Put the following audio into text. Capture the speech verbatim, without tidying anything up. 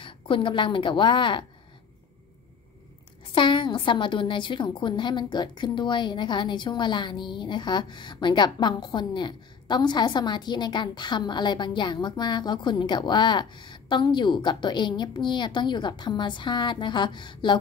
คุณกำลังเหมือนกับว่า สร้างสมดุลในชีวิตของคุณให้มันเกิดขึ้นด้วยนะคะ ในช่วงเวลานี้นะคะ เหมือนกับบางคนเนี่ยต้องใช้สมาธิในการทำอะไรบางอย่างมากๆ แล้วคุณเหมือนกับว่าต้องอยู่กับตัวเองเงียบๆ ต้องอยู่กับธรรมชาตินะคะแล้ว